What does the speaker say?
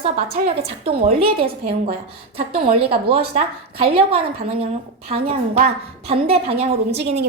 마찰력의 작동 원리에 대해서 배운 거예요. 작동 원리가 무엇이다? 가려고 하는 방향과 반대 방향으로 움직이는 게.